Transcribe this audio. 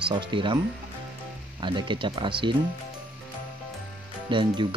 Saus tiram, ada kecap asin, dan juga.